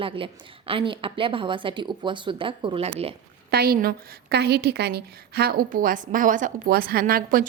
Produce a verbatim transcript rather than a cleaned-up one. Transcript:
लागल्या आणि आपल्या भावासाठी उपवाससुद्धा करू लागल्या. ताईंनो, काही ठिकाणी हा उपवास, भावाचा उपवास हा नागपंचमी.